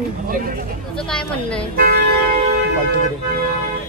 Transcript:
तुझं काय म्हणणं आहे? फालतूगिरी.